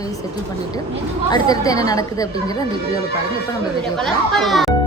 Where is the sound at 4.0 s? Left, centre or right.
Centre.